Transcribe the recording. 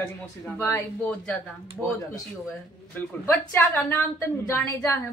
मौसी जान भाई बहुत ज्यादा, बहुत खुशी हो गई। बिल्कुल। बच्चा का नाम तनु जाने जा है।